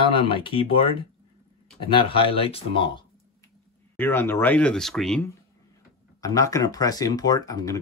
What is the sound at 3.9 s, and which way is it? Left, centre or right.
Speech, centre.